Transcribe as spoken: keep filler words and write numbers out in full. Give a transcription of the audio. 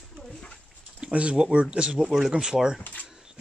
This is what we're this is what we're looking for.